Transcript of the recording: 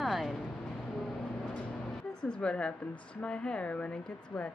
9. This is what happens to my hair when it gets wet.